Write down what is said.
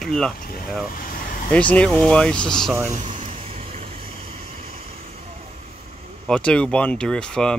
Bloody hell. Isn't it always the same? I do wonder if